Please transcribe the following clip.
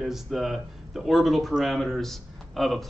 Is the orbital parameters of a